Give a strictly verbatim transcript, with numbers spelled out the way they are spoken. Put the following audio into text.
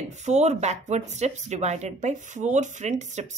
Four backward steps divided by four front steps.